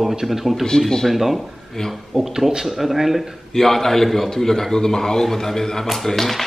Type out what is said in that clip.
Want je bent gewoon te goed voor Veendam. Ja. Ook trots uiteindelijk? Ja, uiteindelijk wel. Tuurlijk, hij wilde me houden, want hij was trainer.